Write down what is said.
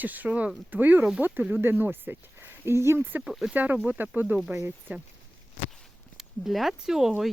Що твою роботу люди носять. І їм ця робота подобається. Для цього